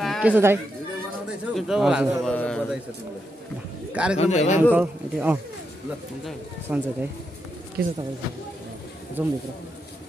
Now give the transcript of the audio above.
के छ दाइ? कार्यक्रम। अङ्कल, आन्टी, सन्चै दाइ। के छ तपाईँको? जाउँ भित्र।